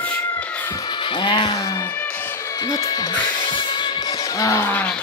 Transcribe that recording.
No twarz.